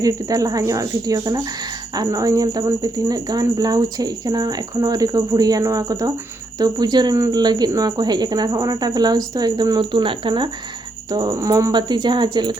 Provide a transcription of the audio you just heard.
ᱮᱰᱤᱴ ᱮᱫᱟ, ᱞᱟᱦᱟ ᱧᱚᱜ ᱵᱷᱤᱰᱤᱭᱳ ᱠᱟᱱᱟ᱾ ᱟᱨ ᱱᱚᱜᱼᱚᱭ ᱧᱮᱞ ᱛᱟᱵᱚᱱ ᱯᱮ ᱛᱤᱱᱟᱹᱜ ᱜᱟᱱ ᱵᱞᱟᱣᱩᱡᱽ ᱦᱮᱡ ᱠᱟᱱᱟ, ᱮᱠᱷᱚᱱᱳ ᱟᱹᱣᱨᱤ ᱠᱚ ᱵᱷᱩᱲᱤᱭᱟ ᱱᱚᱣᱟ ᱠᱚᱫᱚ᱾ ᱛᱚ ᱯᱩᱡᱟᱹ ᱞᱟᱹᱜᱤᱫ ᱱᱚᱣᱟ ᱠᱚ ᱦᱮᱡ ᱟᱠᱟᱱᱟ᱾ ᱟᱨ ᱦᱚᱸᱜᱼᱚ ᱱᱟᱴᱟᱜ ᱵᱞᱟᱣᱩᱡᱽ ᱫᱚ ᱮᱠᱫᱚᱢ ᱱᱚᱛᱩᱱᱟᱜ ᱠᱟᱱᱟ᱾ ᱛᱚ ᱢᱳᱢᱵᱟᱛᱤ ᱡᱟᱦᱟᱸ ᱪᱮᱫ ᱞᱮᱠᱟ᱾